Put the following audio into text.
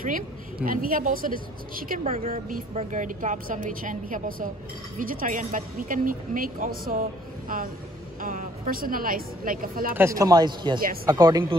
Shrimp, and we have also the chicken burger, beef burger, the club sandwich, and we have also vegetarian, but we can make also personalized, like a falafel. Customized, yes. Yes. According to